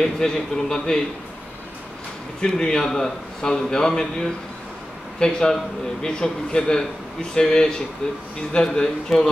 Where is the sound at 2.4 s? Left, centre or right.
Centre.